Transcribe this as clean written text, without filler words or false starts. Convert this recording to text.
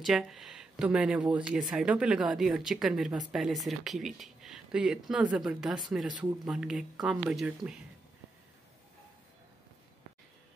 तो मैंने वो ये साइडों पे लगा दी और चिकन मेरे पास पहले से रखी हुई थी। तो ये इतना ज़बरदस्त मेरा सूट बन गया कम बजट में।